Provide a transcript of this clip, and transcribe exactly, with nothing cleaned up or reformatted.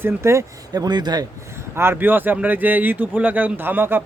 নিশ্চিন্তে এবং নির্দ্বিধায়। আর ভিউয়ার্স, আপনার এই যে ঈদ উপলক্ষে একদম ধামাকা।